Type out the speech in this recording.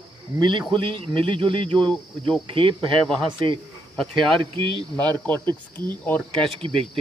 मिली जुली जो खेप है वहाँ से हथियार की, नारकोटिक्स की और कैश की बेचते।